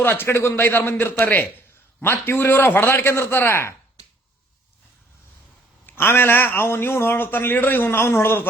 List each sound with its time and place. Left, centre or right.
0.0 s a man's voice: left
5.8 s a man's voice: left